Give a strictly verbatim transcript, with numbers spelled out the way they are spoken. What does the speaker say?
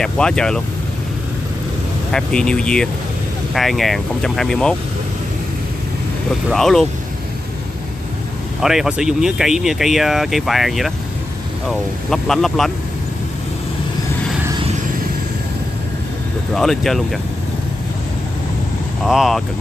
Đẹp quá trời luôn. Happy New Year hai nghìn không trăm hai mươi mốt. Rực rỡ luôn. Ở đây họ sử dụng như cây như cây cây vàng vậy đó. Ồ, lấp lánh lấp lánh. Rực rỡ lên trên luôn kìa. Ồ, cận.